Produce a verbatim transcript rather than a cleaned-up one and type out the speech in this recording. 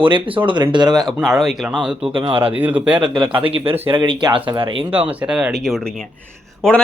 ஒரு எபிசோடுக்கு ரெண்டு தடவை அப்படின்னு அழ வைக்கலன்னா வந்து தூக்கமே வராது. இதுக்கு பேர் இருக்கிற கதைக்கு பேர் சிறகடிக்க ஆசை வேறு. எங்கே அவங்க சிறகை அடிக்க விடுறீங்க? உடனே.